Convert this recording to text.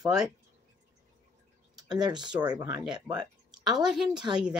And there's a story behind it, but I'll let him tell you that.